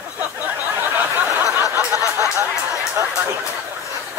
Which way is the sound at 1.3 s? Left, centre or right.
Right.